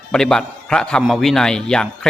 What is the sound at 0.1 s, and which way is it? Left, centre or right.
A man's voice, centre.